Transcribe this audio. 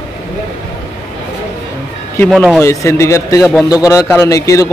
কি মনে হয়, সিন্ডিকেট থেকে বন্ধ করার কারণে কি এরকম?